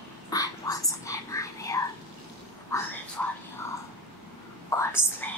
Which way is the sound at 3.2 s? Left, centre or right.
Centre.